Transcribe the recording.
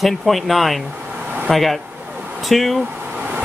10.9. I got two.